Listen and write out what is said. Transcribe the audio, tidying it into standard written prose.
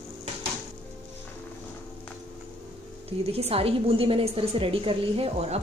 तो ये देखिए सारी ही बूंदी मैंने इस तरह से रेडी कर ली है और अब